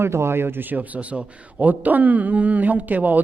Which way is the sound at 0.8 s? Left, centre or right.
Right.